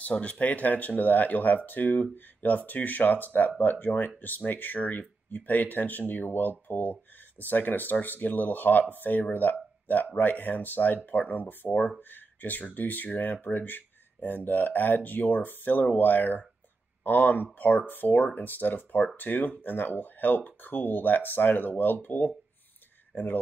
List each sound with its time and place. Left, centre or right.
0.0 s speech: left